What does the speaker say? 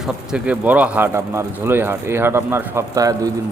সব থেকে বড় হাট আপনার ঝোলই হাট। এই হাট আপনার সপ্তাহে 2 দিন।